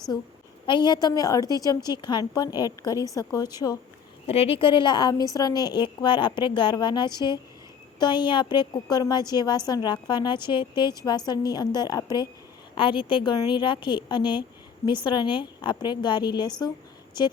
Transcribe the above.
અહીંયા તમે અડધી ચમચી ખાંડ પણ એડ કરી શકો છો. રેડી કરેલા આ મિશ્રણને એકવાર આપણે ગાળવાના છે. તો અહીંયા આપણે કુકરમાં જે વાસણ રાખવાના છે તે જ વાસણની અંદર આપણે આ રીતે ગળણી રાખી અને મિશ્રણને આપણે ગાળી લેશું. જે.